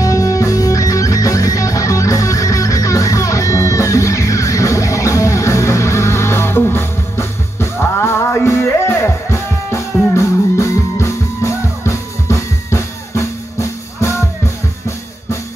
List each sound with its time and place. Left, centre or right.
0.0 s music: left